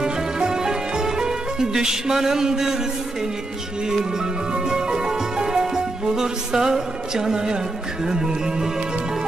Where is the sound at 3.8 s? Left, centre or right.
Centre.